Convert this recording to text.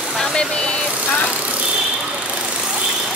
Maybe.